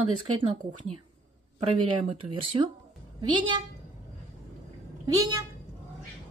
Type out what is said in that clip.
Надо искать на кухне. Проверяем эту версию. Веня! Веня!